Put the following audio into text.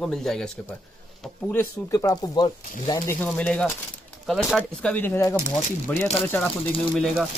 को मिल जाएगा इसके ऊपर। और पूरे सूट के ऊपर आपको वर्क डिजाइन देखने को मिलेगा। कलर चार्ट इसका भी देखा जाएगा, बहुत ही बढ़िया कलर चार्ट आपको देखने को मिलेगा।